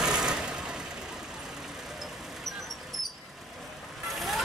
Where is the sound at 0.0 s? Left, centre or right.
Centre.